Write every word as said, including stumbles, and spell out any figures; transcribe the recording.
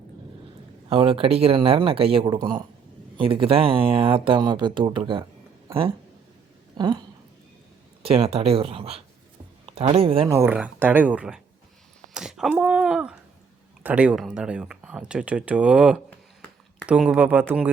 அவளை கடிக்கிற நேரம் நான் கையை கொடுக்கணும். இதுக்கு தான் என் ஆத்தா அம்மா பெற்று விட்ருக்கா. ஆ ஆ சரி, நான் தடவி விட்றேன் வா. தடவி தான் நான் விட்றேன், தடவி விட்றேன். அம்மா தடவி விட்றேன், தடவி விட்றேன். அச்சோ அச்சோ, தூங்கு பாப்பா தூங்கு.